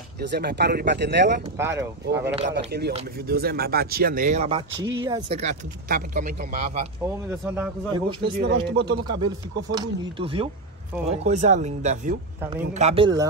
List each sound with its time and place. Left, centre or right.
0.2 s speech: right
1.6 s speech: centre
2.4 s speech: right
7.2 s speech: centre
8.2 s speech: right
9.2 s speech: centre
12.4 s speech: centre
12.7 s speech: centre